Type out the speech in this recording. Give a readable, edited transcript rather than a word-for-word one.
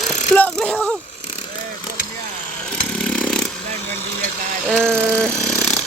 เลิกแล้ว เอ้ยพวกเนี้ยได้เงินดีจะตาย เออ